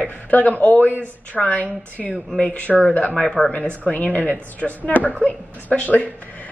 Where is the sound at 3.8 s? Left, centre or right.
Left.